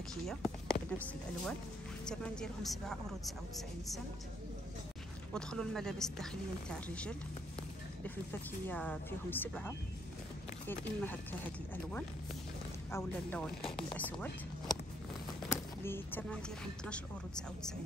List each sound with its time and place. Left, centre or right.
0.1 s speech: centre
5.3 s speech: centre
12.9 s speech: centre
15.4 s a sound: centre
16.8 s speech: centre